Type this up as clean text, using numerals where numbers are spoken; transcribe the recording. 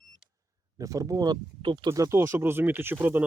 Не фарбована. Тобто для того, щоб розуміти, чи продана.